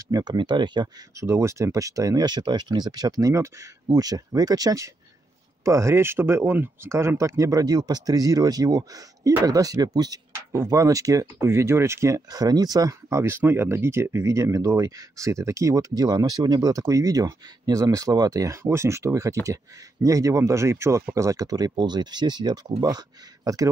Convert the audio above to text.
Мне в комментариях, я с удовольствием почитаю. Но я считаю, что незапечатанный мед лучше выкачать, погреть, чтобы он, скажем так, не бродил, пастеризировать его. И тогда себе пусть в баночке, в ведерочке хранится, а весной отдадите в виде медовой сыты. Такие вот дела. Но сегодня было такое видео незамысловатое. Осень, что вы хотите. Негде вам даже и пчелок показать, которые ползают. Все сидят в клубах.